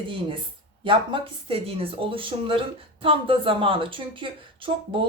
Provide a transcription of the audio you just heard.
Yapmak istediğiniz oluşumların tam da zamanı. Çünkü çok bol.